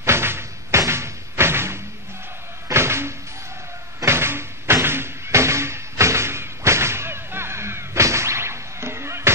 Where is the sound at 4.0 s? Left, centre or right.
Right.